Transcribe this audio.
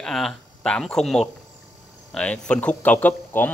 A801. Đấy, phân khúc cao cấp có.